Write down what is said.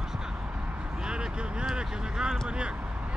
Nerėkiam, nerėkiam, negalima rėkt.